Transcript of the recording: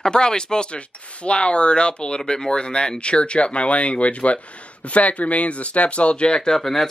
I'm probably supposed to flower it up a little bit more than that and church up my language, but the fact remains the step's all jacked up, and that's